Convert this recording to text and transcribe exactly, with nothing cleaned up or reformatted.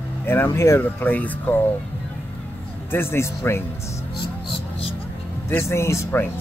And I'm here at a place called Disney Springs. Disney Springs.